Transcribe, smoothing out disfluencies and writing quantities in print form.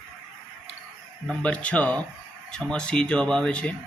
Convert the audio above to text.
Number 6, 6માં C જવાબ આવે છે.